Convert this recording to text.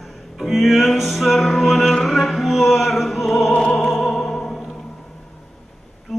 Quien cerró en el recuerdo.